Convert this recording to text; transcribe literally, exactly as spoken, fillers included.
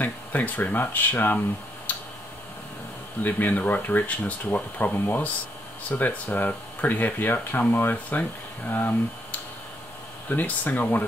Thank, thanks very much. Um, led me in the right direction as to what the problem was. So that's a pretty happy outcome, I think. Um, the next thing I want to